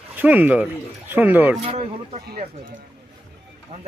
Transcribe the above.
সুন্দর সুন্দর। ওই হলুদটা ক্লিয়ার করে দেন।